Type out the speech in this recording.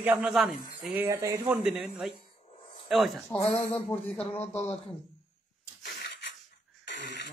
কি আপনারা জানেন? একটা হেডফোন দিয়ে নেবেন ভাই। এ পয়সা 6000 দাম পড়ছি, কারণ ওর দরকার।